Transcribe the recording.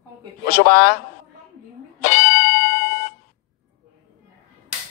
Ô số 3.